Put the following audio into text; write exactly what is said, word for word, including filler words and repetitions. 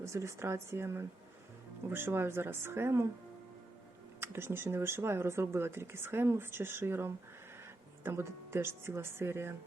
З ілюстраціями. Вишиваю зараз схему. Точніше, не вишиваю, розробила тільки схему з Чеширом. Там буде теж ціла серія.